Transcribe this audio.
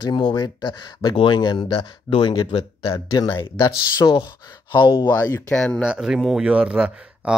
Remove it by going and doing it with deny. That's so how you can remove your